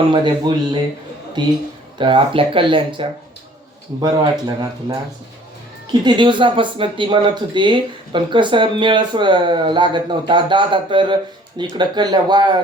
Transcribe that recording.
मध्ये बोलले ती तर आपल्या कल्याणच्या. बरं वाटलं ना तुला? किती दिवसापासून ती म्हणत होती, पण कसं मेळच लागत नव्हता. दादा तर इकडं कल्याण.